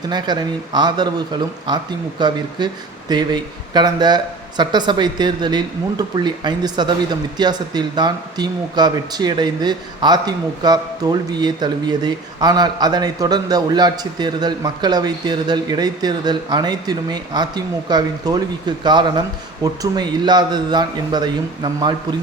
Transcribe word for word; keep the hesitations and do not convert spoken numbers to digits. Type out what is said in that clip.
தினகரனின் ஆதரவுகளும் அதிமுகவிற்கு தேவை. கடந்த சட்டசபை தேர்தலில் மூன்று புள்ளி ஐந்து சதவீதம் வித்தியாசத்தில்தான் திமுக வெற்றியடைந்து அதிமுக தோல்வியே தழுவியது. ஆனால் அதனைத் தொடர்ந்த உள்ளாட்சி தேர்தல், மக்களவை தேர்தல், இடைத்தேர்தல் அனைத்திலுமே அதிமுகவின் தோல்விக்கு காரணம் ஒற்றுமை இல்லாததுதான் என்பதையும் நம்மால் புரிந்து.